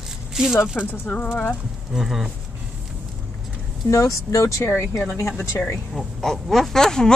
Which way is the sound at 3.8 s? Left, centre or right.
Left.